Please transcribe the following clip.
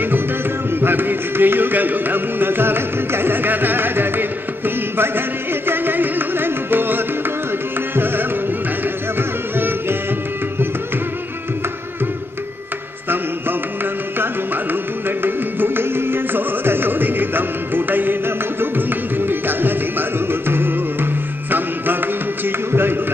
సంభవించి యుగ యుగమున సరస జనగరాజవి కుంభజరే జయయులను బోధి స్తంభమునను తను మరుగున డింభుయయ్య సోదయుడిని దంభుడైన ముదుగుందుని కలసి మరుగుతూ సంభవించి యుగ యుగ.